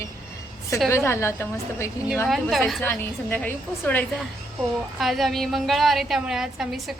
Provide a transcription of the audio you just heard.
सगळं झालं आता मस्तपैकी निवांत निवांत. बसायचं आणि संध्याकाळी उपवास सोडायचा. हो, आज आम्ही मंगळवार आहे, त्यामुळे आज आम्ही सकाळी.